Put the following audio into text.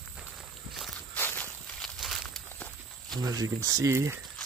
And as you can see,